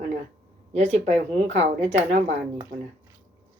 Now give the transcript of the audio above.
นะ เดี๋ยวสิไปหุงข้าวเด้อจ้ะเนาะ บาดนี้พุ้นน่ะ